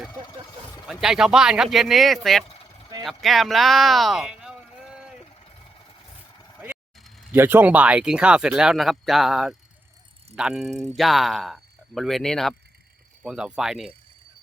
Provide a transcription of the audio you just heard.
ขวัญใจชาวบ้านครับเย็นนี้เสร็จ กับแก้มแล้ว เดี๋ยวช่วงบ่ายกินข้าวเสร็จแล้วนะครับ จะ ดันหญ้าบริเวณนี้นะครับ บนเสาไฟนี่